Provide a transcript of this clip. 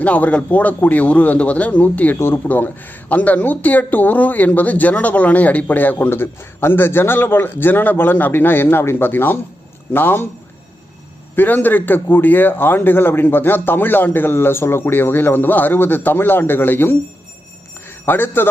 அவர்கள் போடக்கூடிய உரு வந்து பார்த்தீங்கன்னா 108 உரு போடுவாங்க. அந்த 108 உரு என்பது ஜனன பலனை அடிப்படையாக கொண்டது. அந்த ஜனன பலன் அப்படின்னா என்ன அப்படின்னு பார்த்தீங்கன்னா, நாம் பிறந்திருக்கக்கூடிய ஆண்டுகள் அப்படின்னு பார்த்தீங்கன்னா தமிழ் ஆண்டுகளில் சொல்லக்கூடிய வகையில் வந்து 60 தமிழ் ஆண்டுகளையும், அடுத்ததாக.